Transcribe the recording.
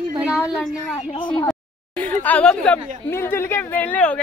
चुनाव लड़ने वाले हो। अब हम सब मिलजुल के वेले हो गए।